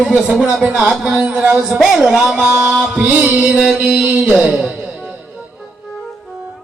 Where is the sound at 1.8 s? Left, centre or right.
Centre.